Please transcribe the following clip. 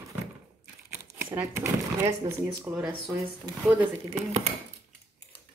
Será que o resto das minhas colorações estão todas aqui dentro?